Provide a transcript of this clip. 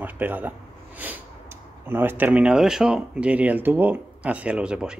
Más pegada. Una vez terminado eso, ya iría el tubo hacia los depósitos.